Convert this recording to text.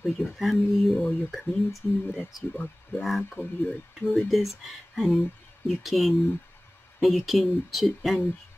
Or your family or your community know that you are black or you are do this, and you can.